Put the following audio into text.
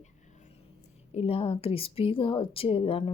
ఇలా క్రిస్పీగా వచ్చేదాన్ని.